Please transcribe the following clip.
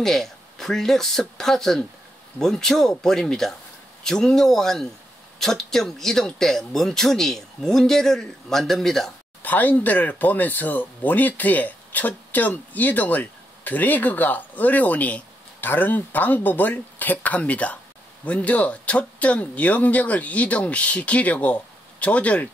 중에 FlexSpot은 멈추어 버립니다. 중요한 초점 이동 때 멈추니 문제를 만듭니다. 파인더를 보면서 모니터에 초점 이동을 드래그가 어려우니 다른 방법을 택합니다. 먼저 초점 영역을 이동시키려고 조절.